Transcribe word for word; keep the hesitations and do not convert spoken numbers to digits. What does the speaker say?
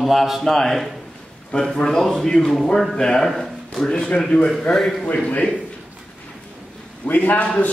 Last night, but for those of you who weren't there, we're just going to do it very quickly. We have this.